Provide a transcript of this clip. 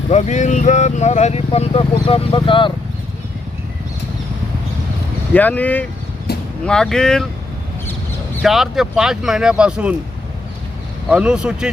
रवींद्र नरहरीपंत कोटंबकार यांनी मागील 4 ते 5 महिन्यापासून अनुसूचित.